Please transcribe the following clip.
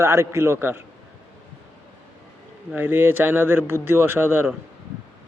আরেকটি লকার। বাইরে চায়নাদের বুদ্ধি অসাধারণ।